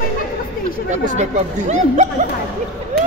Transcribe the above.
Metro station. Tapos may pabili.